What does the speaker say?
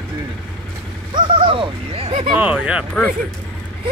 Dude. Oh, yeah. Oh, yeah, perfect.